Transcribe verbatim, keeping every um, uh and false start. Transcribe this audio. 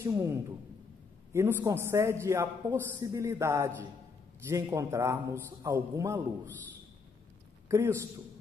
Mundo e nos concede a possibilidade de encontrarmos alguma luz. Cristo.